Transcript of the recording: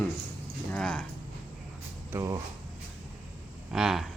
Nah, tuh. Nah.